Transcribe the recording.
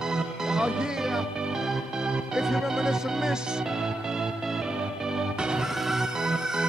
Oh yeah. If you reminisce and miss.